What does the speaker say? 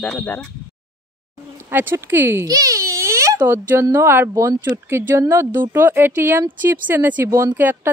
দাঁড়া দাঁড়া। আর ছুটকি, তোর জন্য আর বোন চুটকির জন্য দুটো এটিএম চিপস এনেছি। বোনকে একটা।